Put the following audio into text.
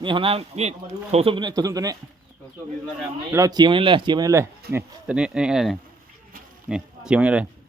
นี่ห้องน้ำนี่โถส้วมตัวนี้โถส้วมตัวนี้ โถส้วมอยู่ระดับนี้ เราเฉียงมานี่เลยเฉียงมานี่เลยนี่ตัวนี้นี่นี่นี่เฉียงมานี่เลย